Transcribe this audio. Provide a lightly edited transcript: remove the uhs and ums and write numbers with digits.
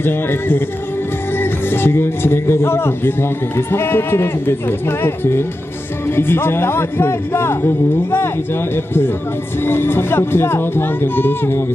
이기자 애플. 지금 진행되고 있는 경기 다음 경기 3코트로 준비해주세요. 3코트 이기자 애플, 남고부 이기자 애플 3코트에서 다음 경기로 진행하겠습니다.